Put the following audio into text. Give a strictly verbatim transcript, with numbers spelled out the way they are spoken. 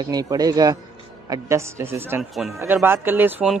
नहीं पड़ेगा। Dust resistant phone है। अगर बात कर ले इस फ़ोन।